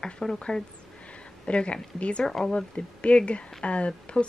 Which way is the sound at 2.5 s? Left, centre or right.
Left.